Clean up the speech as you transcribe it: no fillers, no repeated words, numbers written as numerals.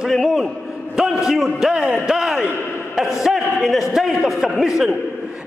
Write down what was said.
Muslimun. Don't you dare die except in a state of submission.